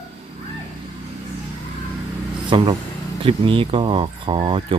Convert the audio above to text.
สำหรับคลิปนี้ก็ขอจบ